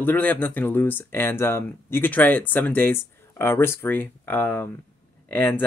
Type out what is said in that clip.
Literally have nothing to lose, and you could try it 7 days, risk-free. And